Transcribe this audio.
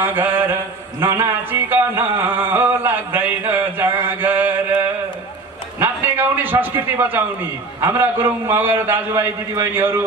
घर ननाचिकन लाग्दैन जाँगर। नाच्ने गाउने संस्कृति बचाउने हाम्रा गुरुङ मगर दाजुभाइ दिदीबहिनीहरू।